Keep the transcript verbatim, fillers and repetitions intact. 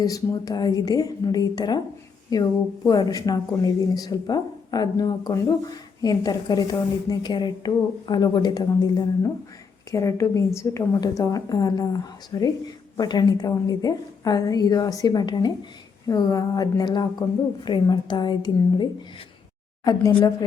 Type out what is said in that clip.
Smooth ಆಗಿದೆ ನೋಡಿ ಈ ಥರ. ಇವಾಗ ಉಪ್ಪು, ಅರಿಶಿನ ಹಾಕ್ಕೊಂಡಿದ್ದೀನಿ ಸ್ವಲ್ಪ. ಅದನ್ನು ಹಾಕ್ಕೊಂಡು ಏನು ತರಕಾರಿ ತೊಗೊಂಡಿದ್ದೆ, ಕ್ಯಾರೆಟು, ಆಲೂಗಡ್ಡೆ ತೊಗೊಂಡಿಲ್ಲ ನಾನು. Carrot, beans, tomato ತಗೊ ಅಲ್ಲ ಸಾರಿ, ಬಟಾಣಿ ತೊಗೊಂಡಿದ್ದೆ. ಇದು ಹಸಿ ಬಟಾಣಿ. ಇವಾಗ ಅದನ್ನೆಲ್ಲ ಹಾಕ್ಕೊಂಡು ಫ್ರೈ ಮಾಡ್ತಾಯಿದ್ದೀನಿ ನೋಡಿ. ಅದನ್ನೆಲ್ಲ ಫ್ರೈ.